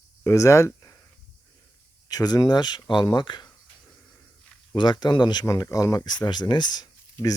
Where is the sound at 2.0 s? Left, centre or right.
Left.